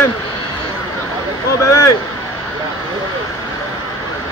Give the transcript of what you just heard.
Go, baby.